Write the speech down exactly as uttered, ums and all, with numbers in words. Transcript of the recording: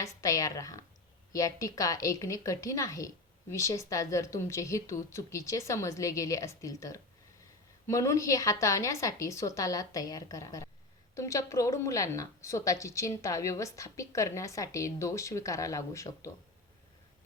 तयार रहा. या टीका ऐकणे कठीण आहे, विशेषतः जर तुमचे हेतू चुकीचे समजले गेले असतील तर. म्हणून हे हाताळण्यासाठी स्वतःला तयार करा. तुमच्या प्रौढ मुलांना स्वतःची चिंता व्यवस्थापित करण्यासाठी दोष स्वीकारावा लागू शकतो.